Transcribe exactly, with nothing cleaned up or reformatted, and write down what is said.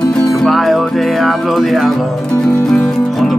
Caballo Diablo Diablo. On the